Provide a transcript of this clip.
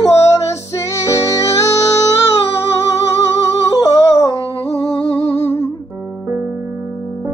Wanna see you.